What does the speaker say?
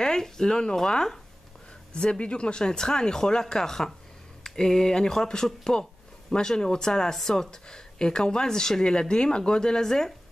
לא נורא, זה בדיוק מה שאני צריכה, אני יכולה ככה. אני יכולה פשוט פה, מה שאני רוצה לעשות. כמובן זה של ילדים, הגודל הזה.